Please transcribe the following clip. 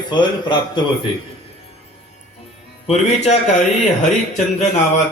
फल प्राप्त होते. पूर्वीच्या काळी हरिश्चंद्र नावाचा.